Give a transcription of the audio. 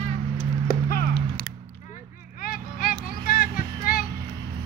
Up, up on the back, watch throw.